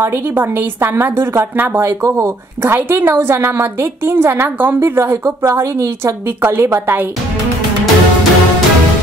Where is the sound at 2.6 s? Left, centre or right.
Right.